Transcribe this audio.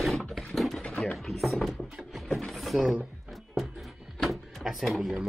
your PC. So assemble your